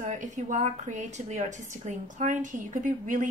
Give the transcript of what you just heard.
So if you are creatively or artistically inclined here, you could be really